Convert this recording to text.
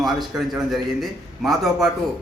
ఆవిష్కరించడం జరిగింది. మాతో పాటు